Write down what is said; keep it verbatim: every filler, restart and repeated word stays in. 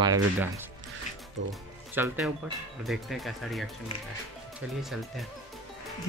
हमारा रुद्रांश। तो चलते हैं ऊपर और देखते हैं कैसा रिएक्शन होता है। चलिए चलते हैं।